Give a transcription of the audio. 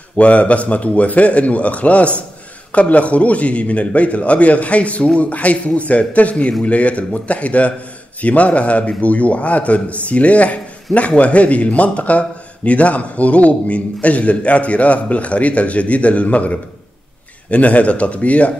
وبصمة وفاء وإخلاص قبل خروجه من البيت الأبيض، حيث ستجني الولايات المتحدة ثمارها ببيوعات السلاح نحو هذه المنطقة لدعم حروب من أجل الاعتراف بالخريطة الجديدة للمغرب. إن هذا التطبيع.